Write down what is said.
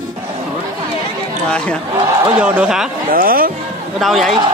Ủa, vô được hả? Được. Ở đâu vậy?